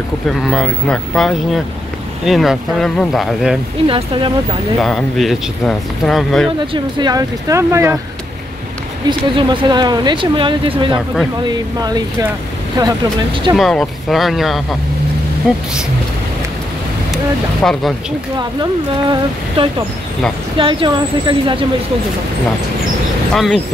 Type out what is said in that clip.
Kupimo mali znak pažnje i nastavljamo dalje. I nastavljamo dalje. Da, vidjet ćete nas u tramvaju. I onda ćemo se javiti iz tramvaja. Da. Iz Konzuma se naravno nećemo javljati, jer smo jedanput imali malih problemčića. Malog sranja. Ups. Da. Pardon. Uglavnom, to je to. Da. Javit ćemo vam se kad izađemo iz Konzuma. Da. A mi se